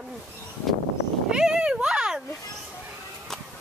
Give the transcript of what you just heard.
Who won?